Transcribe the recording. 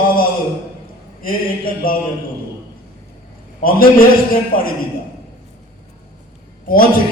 ભાવ આવે એ એક જ ભાવ રહેતો હતો. અમને બે સ્ટેપ પાડી દીધા. 5.